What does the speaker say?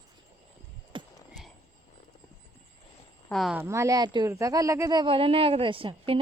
ആ മലയാറ്റൂരത്തെ കല്ലൊക്കെ ഇതേപോലെ തന്നെ ഏകദേശം. പിന്നെ.